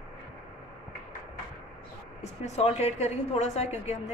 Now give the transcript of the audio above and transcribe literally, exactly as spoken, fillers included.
इसमें salt add करेंगे थोड़ा सा, क्योंकि हमने।